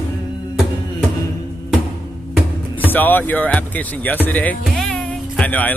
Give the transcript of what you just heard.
Saw your application yesterday. Yay! I know I